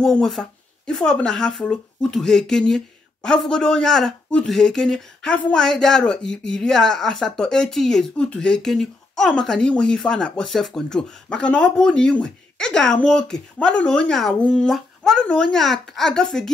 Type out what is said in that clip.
Onwe fa ife ọbụla ha fụrụ, utu ha ekenie. Ha fụgodo onye ara, utu ha ekenie. Ha fụ nwaanyị dị arọ 80, 80 years, utu ha ekenie. Ọ maka na ị nweghị ife a na-akpọ self control. Maka na ọ bụrụ na ị nwe, ị ga-ama oke, malụ na onye awụ nwa, malụ na onye agafeghị.